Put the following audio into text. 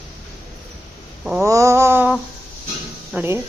ಓ ನೋಡಿ.